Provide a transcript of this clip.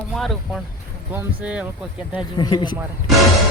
મારું પણ ગોમ છે, હવે કોઈ કહેતા જેવું નહીં અમારે.